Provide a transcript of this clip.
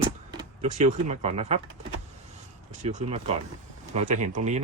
ยกชิลขึ้นมาก่อนนะครับ ยกชิลขึ้นมาก่อน เราจะเห็นตรงนี้